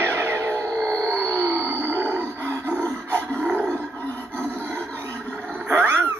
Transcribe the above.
Huh?